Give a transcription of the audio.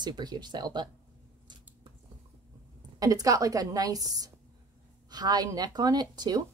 Super huge sale, but... And it's got like a nice high neck on it too.